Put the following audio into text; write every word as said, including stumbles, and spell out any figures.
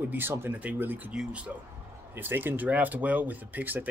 Would be something that they really could use, though. If they can draft well with the picks that they